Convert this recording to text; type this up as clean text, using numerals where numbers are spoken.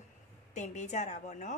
သင်ပေးကြတာပေါ့နော်။